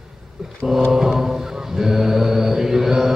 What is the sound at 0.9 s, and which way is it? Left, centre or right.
Mantra, centre.